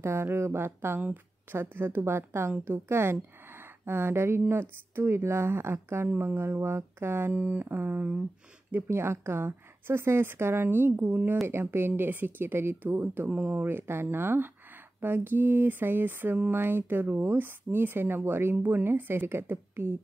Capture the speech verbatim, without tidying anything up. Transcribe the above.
Antara batang, satu-satu batang tu kan. Uh, dari nodes tu ialah akan mengeluarkan um, dia punya akar. So saya sekarang ni guna yang pendek sikit tadi tu untuk mengorek tanah. Bagi saya semai terus. Ni saya nak buat rimbun ya. Saya dekat tepi.